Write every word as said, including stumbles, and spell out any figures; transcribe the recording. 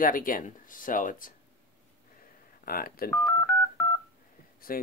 That again. So it's uh, then so.